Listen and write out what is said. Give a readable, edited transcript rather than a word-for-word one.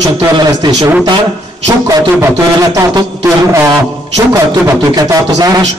Törlesztése után sokkal több a tőketartozás.